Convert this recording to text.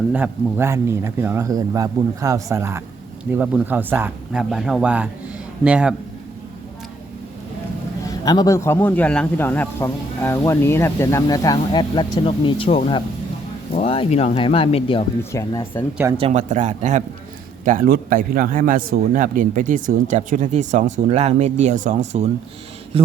นะครับหมู่บ้านนี่นะพี่น้องเราเอิ้นว่าบุญข้าวสลากหรือว่าบุญข้าวสากนะครับบ้านเฮาว่า เนี่ยครับ เอามาเบิ่งข้อมูลย้อนหลังพี่น้องนะครับของงวดนี้นะครับจะนำแนวทางของแอดรัชนกมีโชคนะครับ โอ้ยพี่น้องให้มาเม็ดเดียวเป็นแขนนะสัญจรจังหวัดตราดนะครับ กะลุดไปพี่น้องให้มาศูนย์นะครับเด่นไปที่ศูนย์จับชุดที่20ล่างเม็ดเดียว20